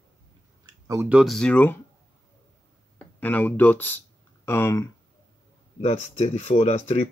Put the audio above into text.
I will dot 0 and I will dot that's 34, that's 3.